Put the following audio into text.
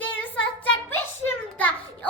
Satacakmışım da.